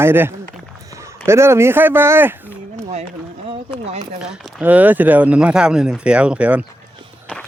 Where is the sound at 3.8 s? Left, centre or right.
Right.